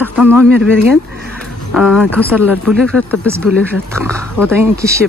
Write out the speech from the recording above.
Жақтан номер берген. Кәусарлар бөлек жатты, біз бөлек жаттық. Одан кейін кеше.